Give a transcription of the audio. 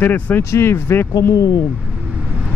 Interessante ver como